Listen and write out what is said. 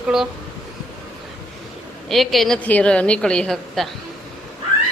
નીકળો, એકેય નથી નીકળી શકતા.